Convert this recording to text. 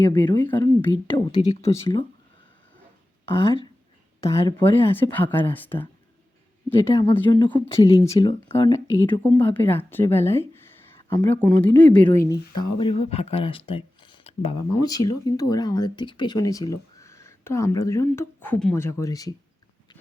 বেরোই, কারণ ভিড়টা অতিরিক্ত ছিল। আর তারপরে আসে ফাঁকা রাস্তা, যেটা আমাদের জন্য খুব থ্রিলিং ছিল, কারণ এইরকমভাবে রাত্রেবেলায় আমরা কোনো দিনই বেরোইনি, তাও আবার এভাবে ফাঁকা রাস্তায়। বাবা মাও ছিল, কিন্তু ওরা আমাদের থেকে পেছনে ছিল। তো আমরা দুজন তো খুব মজা করেছি।